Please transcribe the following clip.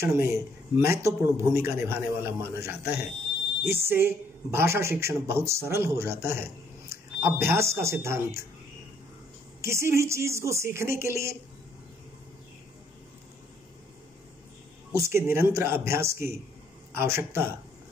में महत्वपूर्ण भूमिका निभाने वाला माना जाता है। इससे भाषा शिक्षण बहुत सरल हो जाता है। अभ्यास का सिद्धांत, किसी भी चीज को सीखने के लिए उसके निरंतर अभ्यास की आवश्यकता।